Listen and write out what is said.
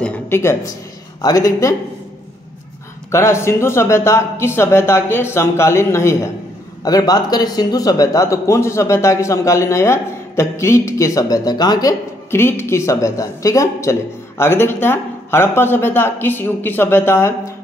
हैं। ठीक है, आगे देखते हैं। करा सिंधु सभ्यता किस सभ्यता के समकालीन नहीं है? अगर बात करें सिंधु सभ्यता तो कौन सी सभ्यता की समकालीन नहीं है? तो क्रीट के सभ्यता। कहाँ के? क्रीट की सभ्यता। ठीक है, चलिए आगे देखते हैं। हड़प्पा सभ्यता किस युग की सभ्यता है?